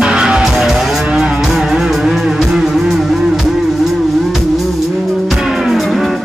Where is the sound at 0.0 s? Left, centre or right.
Centre.